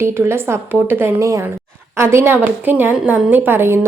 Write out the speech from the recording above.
കിട്ടിയിട്ടുള്ള സപ്പോർട്ട് തന്നെയാണ്. അതിനവർക്ക് ഞാൻ നന്ദി പറയുന്നു.